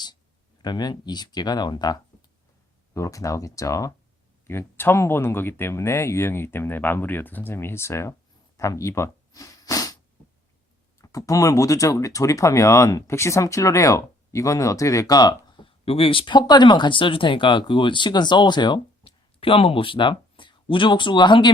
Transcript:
그러면 20개가 나온다. 이렇게 나오겠죠. 이건 처음 보는 거기 때문에, 유형이기 때문에 마무리여도 선생님이 했어요. 다음 2번. 부품을 모두 조립하면 113kg래요. 이거는 어떻게 될까? 여기 표까지만 같이 써줄 테니까 그거 식은 써오세요. 표 한번 봅시다. 우주복수가 한 개.